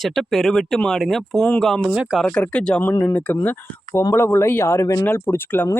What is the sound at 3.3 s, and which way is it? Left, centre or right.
Speech, left.